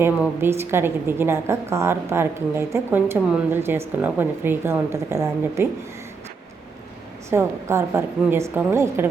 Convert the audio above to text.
మేము బీచ్ కాడికి దిగినాక car parking అయితే కొంచెం ముందులు చేసుకున్నాం, కొంచెం ఫ్రీగా ఉంటుంది కదా అని చెప్పి. So car parking చేసుకోగానే ఇక్కడ.